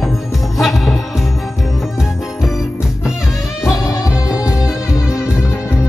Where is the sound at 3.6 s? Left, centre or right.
Left.